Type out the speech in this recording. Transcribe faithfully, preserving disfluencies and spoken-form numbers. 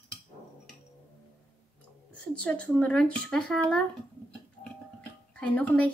Even het soort van de randjes weghalen. Ga je nog een beetje.